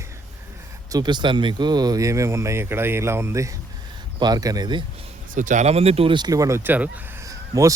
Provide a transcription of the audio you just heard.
చూపిస్తాను మీకు ఏమేమి ఉన్నాయి ఇక్కడ, ఎలా ఉంది పార్క్ అనేది. సో చాలామంది టూరిస్టులు ఇవాళ వచ్చారు. మోస్ట్.